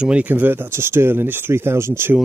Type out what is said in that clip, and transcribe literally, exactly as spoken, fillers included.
And when you convert that to sterling, it's three thousand two hundred.